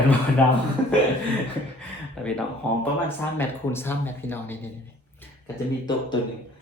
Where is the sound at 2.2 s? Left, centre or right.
Centre.